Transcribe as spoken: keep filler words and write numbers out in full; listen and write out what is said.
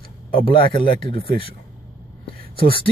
A black elected official. So Steve